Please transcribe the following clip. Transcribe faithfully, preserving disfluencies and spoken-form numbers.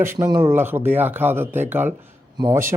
ലക്ഷണങ്ങളുള്ള ഹൃദയാഘാതത്തേക്കാൾ മോശം.